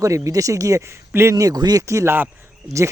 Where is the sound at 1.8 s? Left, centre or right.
Right.